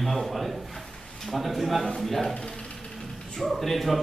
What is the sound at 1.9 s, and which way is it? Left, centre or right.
Speech, centre.